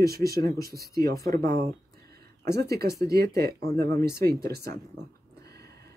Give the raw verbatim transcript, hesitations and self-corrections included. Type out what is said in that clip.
Još više nego što si ti ofarbao. A znate, kad ste dijete, onda vam je sve interesantno.